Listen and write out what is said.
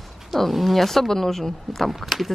Ну, не особо нужен. Там какие-то